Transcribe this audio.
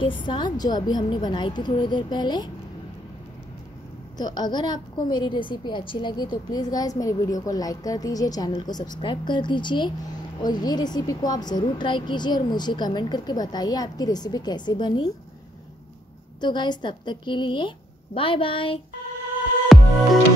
के साथ, जो अभी हमने बनाई थी थोड़ी देर पहले। तो अगर आपको मेरी रेसिपी अच्छी लगी तो प्लीज़ गाइस मेरे वीडियो को लाइक कर दीजिए, चैनल को सब्सक्राइब कर दीजिए और ये रेसिपी को आप ज़रूर ट्राई कीजिए और मुझे कमेंट करके बताइए आपकी रेसिपी कैसे बनी। तो गाइस तब तक के लिए बाय बाय।